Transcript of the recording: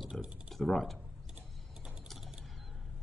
To the right.